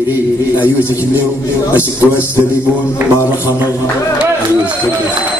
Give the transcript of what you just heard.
Ayyuz i kenniw, aseggas d amimun, marra xaneɣ. Ayyuz, tanemmirt.